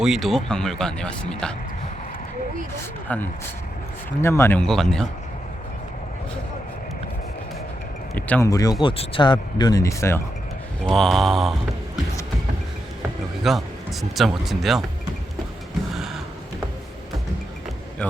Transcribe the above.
오이도 박물관에 왔습니다. 한 3년 만에 온 것 같네요. 입장은 무료고 주차료는 있어요. 와, 여기가 진짜 멋진데요.